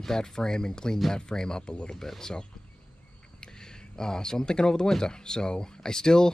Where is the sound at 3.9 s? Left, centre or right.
Centre.